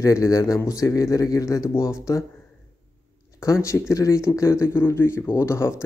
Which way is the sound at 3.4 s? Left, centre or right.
Left.